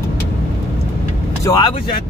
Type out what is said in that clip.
So I was at